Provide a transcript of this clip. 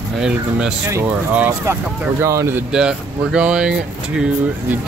Night of the Mist store up. We're going to the